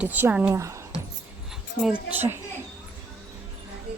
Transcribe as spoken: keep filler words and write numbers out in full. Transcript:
मिरची आणूया, मिरची.